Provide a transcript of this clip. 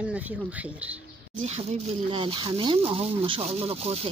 فيهم خير. دي حبايبي الحمام اهو ما شاء الله لا قوة.